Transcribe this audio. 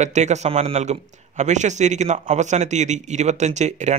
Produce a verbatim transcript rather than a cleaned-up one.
പ്രത്യേക സമ്മാനം നൽകും. അപേക്ഷ സ്വീകരിക്കുന്ന അവസാന തീയതി ഇരുപത്തഞ്ച് രണ്ട്.